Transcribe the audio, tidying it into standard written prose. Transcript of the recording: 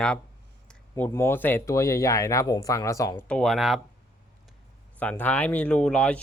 ครับ หมุดโมเสสตัวใหญ่ๆนะครับผมฝั่งละ2ตัวนะครับ สันท้ายมีรูร้อย